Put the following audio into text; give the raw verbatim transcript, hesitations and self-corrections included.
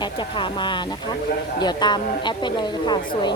แอดจะพามานะคะ เดี๋ยวตามแอดไปเลยค่ะสวย